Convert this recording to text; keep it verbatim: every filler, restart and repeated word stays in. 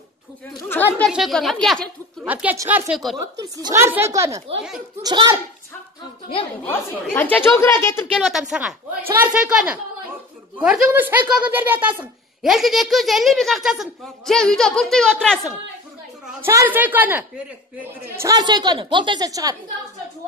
Чыгарып бер сөйкөңү, апке. Апке, чыгар сөйкөнү. Чыгар сөйкөнү. Чыгар. Мен канча жол кира кетирип келип атам сага. Чыгар сөйкөнү. Көрдүңбү, сөйкөңү бербей атасың. Элдин эки жүз элүү миң акчасын же үйдө бултуйуп отурасың. Чыгар сөйкөнү. Чыгар сөйкөнү. Болду десе чыгар.